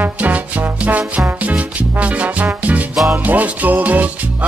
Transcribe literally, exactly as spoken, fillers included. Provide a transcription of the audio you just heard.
Vamos todos.